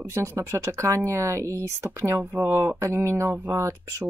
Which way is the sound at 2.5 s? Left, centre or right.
Right.